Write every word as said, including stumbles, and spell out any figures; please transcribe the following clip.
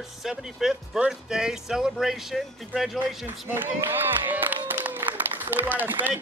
seventy-fifth birthday celebration. Congratulations, Smokey. Really want to thank